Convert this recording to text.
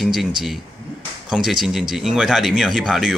清净机，空气清净机，因为它里面有 HEPA 滤。